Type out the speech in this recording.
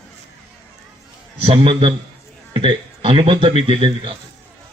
సంబంధం అంటే అనుబంధం మీకు తెలియదు కాదు.